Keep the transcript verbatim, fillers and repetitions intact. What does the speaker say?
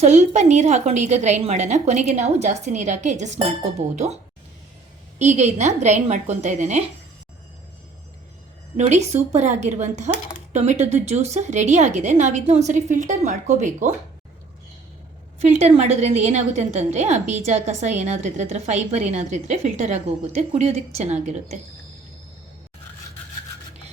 ಸ್ವಲ್ಪ ನೀರು ಹಾಕೊಂಡು ಈಗ ಗ್ರೈಂಡ್ ಮಾಡೋಣ. ಕೊನೆಗೆ ನಾವು ಜಾಸ್ತಿ ನೀರು ಹಾಕಿ ಅಡ್ಜಸ್ಟ್ ಮಾಡ್ಕೋಬಹುದು. ಈಗ ಇದನ್ನ ಗ್ರೈಂಡ್ ಮಾಡ್ಕೊತಾ ಇದ್ದೇನೆ. ನೋಡಿ, ಸೂಪರ್ ಆಗಿರುವಂತಹ ಟೊಮೆಟೊದು ಜ್ಯೂಸ್ ರೆಡಿ ಆಗಿದೆ. ನಾವು ಇದನ್ನ ಒಂದ್ಸರಿ ಫಿಲ್ಟರ್ ಮಾಡ್ಕೋಬೇಕು. ಫಿಲ್ಟರ್ ಮಾಡೋದ್ರಿಂದ ಏನಾಗುತ್ತೆ ಅಂತಂದರೆ, ಆ ಬೀಜ, ಕಸ ಏನಾದರೂ ಇದ್ದರೆ, ಅದರ ಫೈಬರ್ ಏನಾದರೂ ಇದ್ದರೆ ಫಿಲ್ಟರ್ ಆಗಿ ಹೋಗುತ್ತೆ, ಕುಡಿಯೋದಕ್ಕೆ ಚೆನ್ನಾಗಿರುತ್ತೆ.